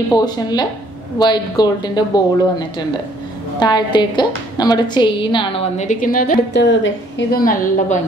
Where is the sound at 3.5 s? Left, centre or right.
Centre.